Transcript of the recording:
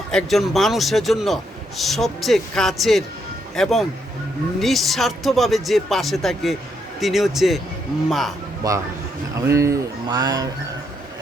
একজন মানুষের জন্য সবচেয়ে কাছের এবং নিঃস্বার্থভাবে যে পাশে থাকে তিনি হচ্ছে মা। বা আমি মা।